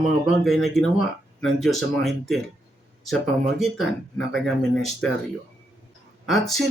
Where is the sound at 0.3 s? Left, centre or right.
Centre.